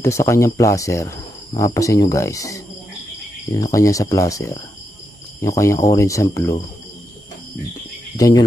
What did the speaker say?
Ito sa kanyang placer, mapapansin nyo guys, yung kanya sa placer, yung kanyang orange and blue, dyan nyo.